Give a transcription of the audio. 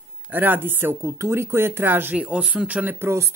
Radi se o kulturi koja traži osunčane prostore.